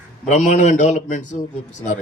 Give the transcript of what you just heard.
బ్రహ్మాండమైన డెవలప్మెంట్స్ చూపిస్తున్నారు.